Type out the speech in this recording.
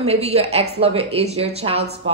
Maybe your ex-lover is your child's father.